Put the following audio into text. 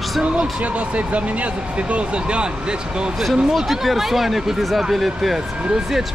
Și sunt mulți. Ce o să examineze peste 20 de ani, 10-20. Sunt multe persoane cu dizabilități, vreo 10.